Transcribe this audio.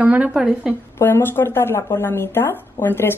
Cámara parece. Podemos cortarla por la mitad o en tres.